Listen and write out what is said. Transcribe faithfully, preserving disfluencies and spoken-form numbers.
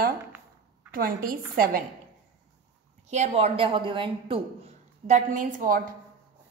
twenty-seven. Here what they have given? two. That means what?